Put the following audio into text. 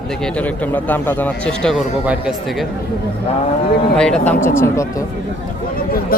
দেখি এটার একটু আমরা দামটা জানার চেষ্টা করবো ভাইয়ের কাছ থেকে। ভাই, এটার দাম চাচ্ছেন কত?